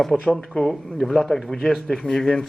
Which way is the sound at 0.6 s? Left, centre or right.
Left.